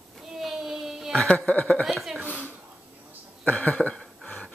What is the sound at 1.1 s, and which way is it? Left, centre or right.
Speech, left.